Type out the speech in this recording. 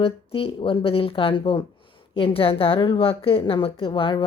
29இல் காண்போம் என்ற அந்த அருள்வாக்கு நமக்கு வாழ்வா.